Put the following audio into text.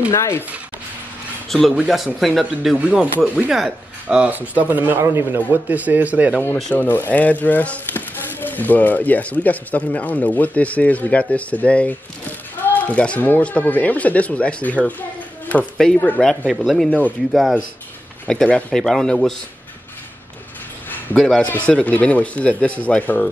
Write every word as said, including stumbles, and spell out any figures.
Knife. So look, we got some cleaning up to do. We gonna put, we got uh, some stuff in the mail. I don't even know what this is today. I don't wanna show no address. But yeah, so we got some stuff in the mail. I don't know what this is. We got this today. We got some more stuff over here. Amber said this was actually her, her favorite wrapping paper. Let me know if you guys like that wrapping paper. I don't know what's good about it specifically, but anyway, she said this is like her